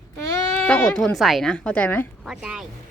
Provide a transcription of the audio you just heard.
ต้องอดทนใส่นะ เข้าใจไหม เข้าใจ